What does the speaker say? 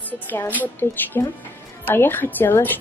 Ekan bu yerda hech kim. А я хотела.